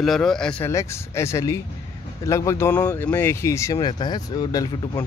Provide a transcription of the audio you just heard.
Bolero SLX SLE लगभग दोनों में एक ही ECM रहता है, डेल्फी 2.